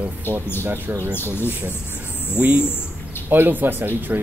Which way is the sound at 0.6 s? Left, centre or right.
Right.